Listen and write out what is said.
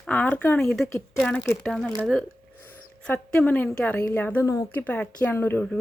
ആർക്കാണ് ഇത് കിറ്റാണ് കിട്ടുക എന്നുള്ളത് സത്യം പറഞ്ഞാൽ എനിക്കറിയില്ല. അത് നോക്കി പാക്ക് ചെയ്യാനുള്ളൊരു.